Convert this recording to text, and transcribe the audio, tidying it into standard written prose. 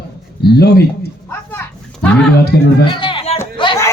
ಲೋಹಿತ್. ಆಟಗಾರರ ನಡುವೆ.